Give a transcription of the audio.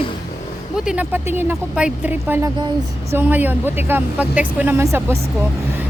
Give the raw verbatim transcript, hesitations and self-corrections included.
Buti napatingin ako, five three pala, guys. So ngayon, buti ka, pag-text ko naman sa boss ko,